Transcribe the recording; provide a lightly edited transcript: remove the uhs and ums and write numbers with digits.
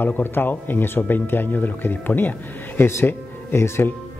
Cortado en esos 20 años de los que disponía. Ese es el